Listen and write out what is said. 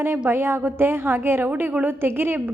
ಭಯ ಆಗುತ್ತೆ. ಹಾಗೆ ರೌಡಿಗಳು ತೆಗಿರಿ.